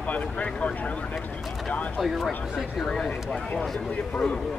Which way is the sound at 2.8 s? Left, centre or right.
Centre.